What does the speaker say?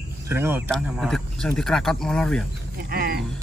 Jenenge hotang sama Sing dikrakot molor ya. Heeh.